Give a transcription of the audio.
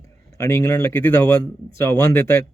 आणि इंग्लंडला किती धावांचं आव्हान देत आहेत.